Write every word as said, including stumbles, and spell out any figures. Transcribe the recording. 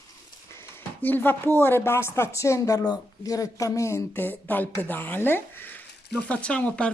Il vapore basta accenderlo direttamente dal pedale, lo facciamo partire.